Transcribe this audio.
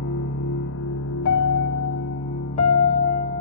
(no speech)